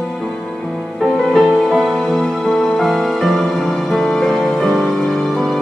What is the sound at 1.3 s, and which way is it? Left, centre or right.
Music, centre.